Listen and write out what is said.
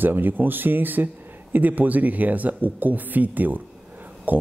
Exame de consciência e depois ele reza o Confiteor.